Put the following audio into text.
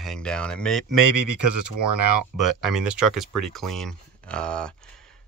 Hang down. It may be because it's worn out, but I mean, this truck is pretty clean.